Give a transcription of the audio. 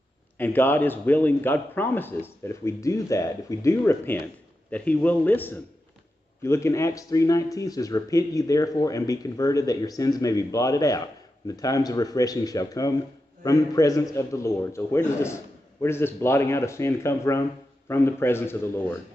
And God is willing, God promises that if we do that, if we do repent, that he will listen. If you look in Acts 3:19, it says, "Repent ye therefore and be converted, that your sins may be blotted out, and the times of refreshing shall come from the presence of the Lord." So where does this blotting out of sin come from? From the presence of the Lord.